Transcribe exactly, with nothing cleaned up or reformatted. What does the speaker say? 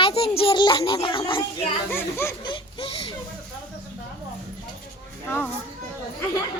अजून जिरलं नाही बाबा. हो.